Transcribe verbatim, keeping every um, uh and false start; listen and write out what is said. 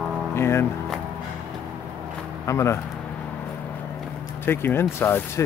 And I'm gonna take you inside too.